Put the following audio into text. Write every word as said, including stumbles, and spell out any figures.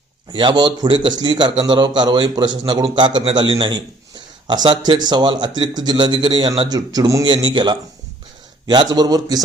याबाबत पुढे कसलीही कारखानदारावर कारवाई प्रशासनाकडून का करण्यात आली नाही, असा थेट सवाल अतिरिक्त जिल्हाधिकारी यांना चुडमुंगे यांनी केला. याचबरोबर किसान.